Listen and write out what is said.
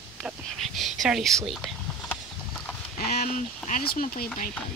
Oh, he's already asleep. I just want to play Bright.